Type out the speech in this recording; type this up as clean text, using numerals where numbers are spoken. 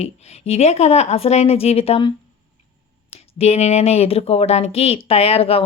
ఇదే కదా అసలైన జీవితం. దేనినైనా ఎదుర్కోవడానికి తయారుగా.